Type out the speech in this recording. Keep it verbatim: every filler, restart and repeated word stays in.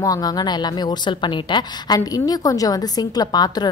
அங்கங்கே நான் எல்லாமே ஓர்சல் பண்ணிட்டேன். அண்ட் இன்னும் கொஞ்சம் வந்து சிங்க்கில் பாத்திரம்.